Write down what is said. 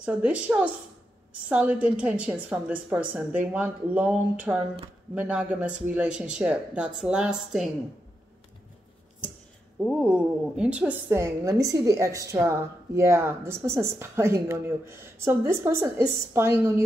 So this shows solid intentions from this person. They want long-term monogamous relationship that's lasting. Ooh, interesting. Let me see the extra. Yeah, this person is spying on you. So this person is spying on you.